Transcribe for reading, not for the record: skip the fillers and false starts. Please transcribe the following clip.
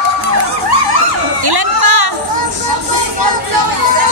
Ilan pa?